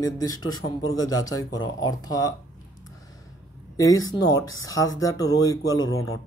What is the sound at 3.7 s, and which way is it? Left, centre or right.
Speech, centre.